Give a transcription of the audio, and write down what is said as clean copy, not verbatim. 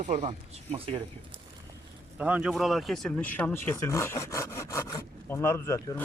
Sıfırdan çıkması gerekiyor. Daha önce buralar kesilmiş, yanlış kesilmiş. Onları düzeltiyorum.